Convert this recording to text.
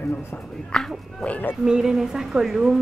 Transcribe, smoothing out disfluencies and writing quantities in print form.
No sabe. Ah, bueno. Miren esas columnas.